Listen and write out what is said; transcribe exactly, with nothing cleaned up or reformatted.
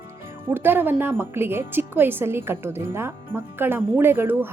ಉಡ್ದಾರವನ್ನು ಮಕ್ಕಳಿಗೆ ಚಿಕ್ಕ ವಯಸ್ಸಲ್ಲಿ ಕಟ್ಟೋದ್ರಿಂದ ಮಕ್ಕಳ ಮೂಳೆಗಳು.